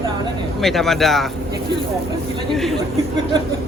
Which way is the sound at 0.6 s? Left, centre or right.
Centre.